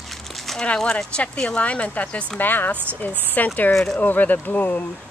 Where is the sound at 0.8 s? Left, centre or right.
Left.